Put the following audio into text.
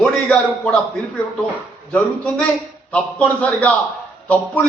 మోడీ గారు కూడా పిలుపు ఇవ్వటం జరుగుతుంది. తప్పనిసరిగా తప్పులు.